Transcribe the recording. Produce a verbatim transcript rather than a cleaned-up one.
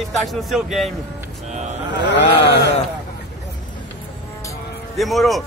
Start no seu game. Ah. Demorou.